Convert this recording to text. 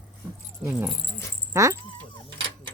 ยังไง ฮะ